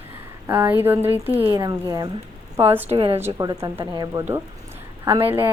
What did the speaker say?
ಇದೊಂದು ರೀತಿ ನಮಗೆ ಪಾಸಿಟಿವ್ ಎನರ್ಜಿ ಕೊಡುತ್ತೆ ಅಂತಲೇ ಹೇಳ್ಬೋದು. ಆಮೇಲೆ.